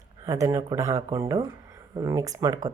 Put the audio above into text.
ಅದನ್ನು ಕೂಡ ಹಾಕ್ಕೊಂಡು ಮಿಕ್ಸ್ ಮಾಡ್ಕೊ.